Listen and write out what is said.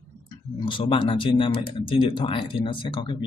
Một số bạn làm trên điện thoại thì nó sẽ có cái.